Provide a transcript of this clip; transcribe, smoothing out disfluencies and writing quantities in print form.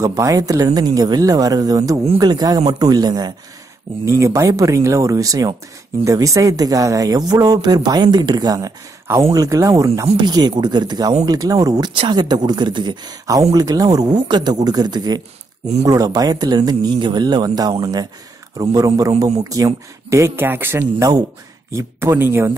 உங்கள் பயத்திலிருந்து நீங்கள் வெளில வர்றது வந்து உங்களுக்காக மட்டும் இல்லைங்க. நீங்கள் பயப்படுறீங்களா ஒரு விஷயம், இந்த விஷயத்துக்காக எவ்வளோ பேர் பயந்துக்கிட்டு இருக்காங்க. அவங்களுக்கெல்லாம் ஒரு நம்பிக்கையை கொடுக்கறதுக்கு, அவங்களுக்கெல்லாம் ஒரு உற்சாகத்தை கொடுக்கறதுக்கு, அவங்களுக்கெல்லாம் ஒரு ஊக்கத்தை கொடுக்கறதுக்கு உங்களோட பயத்திலிருந்து நீங்கள் வெளில வந்தாகணுங்க. ரொம்ப ரொம்ப ரொம்ப முக்கியம். Take action now. இப்போ நீங்கள் வந்து